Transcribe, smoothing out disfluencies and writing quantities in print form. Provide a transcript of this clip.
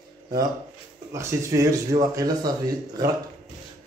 ها خشيت فيه رجلي واقيلا صافي غرق.